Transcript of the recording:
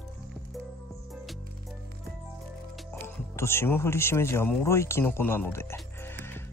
ほんと霜降りしめじは脆いキノコなので。